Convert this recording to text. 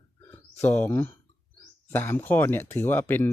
2-3 ข้อเนี่ยถือว่าเป็น